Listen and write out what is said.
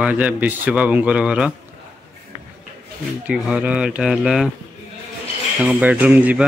କୁହାଯାଏ ବିଶ୍ୱବାବୁଙ୍କର ଘର। ଏଇଠି ଘର, ଏଇଟା ହେଲା ତାଙ୍କ ବେଡ଼ରୁମ୍। ଯିବା।